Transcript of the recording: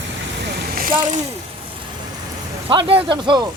40, 350.